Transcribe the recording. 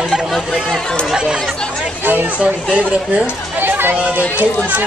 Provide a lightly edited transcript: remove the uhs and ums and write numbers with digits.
Maybe they'll make it up here for the day. We'll start with David up here. The Caitlin.